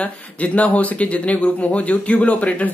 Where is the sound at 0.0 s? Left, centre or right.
Left.